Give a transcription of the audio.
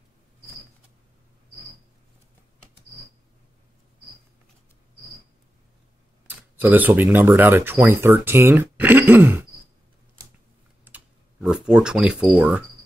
So this will be numbered out of 2013. Number 424.